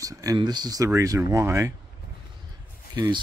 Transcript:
And this is the reason why. Can you